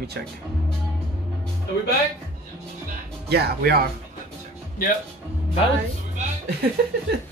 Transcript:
Me check. Are we back? Yeah, we are. Yep. Bye.